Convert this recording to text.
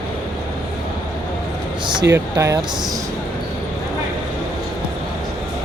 CEAT tyres.